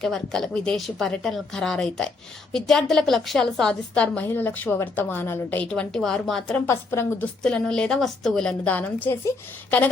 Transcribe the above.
వర్గాలకు విదేశీ పర్యటనలు ఖరారవుతాయి. విద్యార్థులకు లక్ష్యాలు సాధిస్తారు. మహిళలకు శుభవర్తమానాలు ఉంటాయి. ఇటువంటి వారు మాత్రం పసుపు రంగు దుస్తులను లేదా వస్తువులను దానం చేసి కనక.